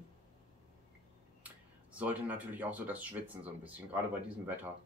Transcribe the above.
Sollte natürlich auch so das Schwitzen so ein bisschen, gerade bei diesem Wetter.